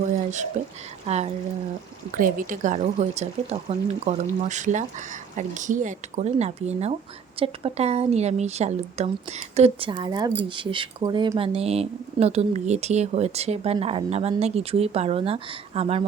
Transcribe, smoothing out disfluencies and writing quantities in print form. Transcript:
হয়ে আসবে আর গ্রেভিটা গাঢ় হয়ে যাবে, তখন গরম মশলা আর ঘি অ্যাড করে নামিয়ে নাও চটপটা নিরামিষ আলুর দম। তো যারা বিশেষ করে মানে নতুন বিয়ে ঠিয়ে হয়েছে বা রান্না বান্না কিছুই পারো না, আমার।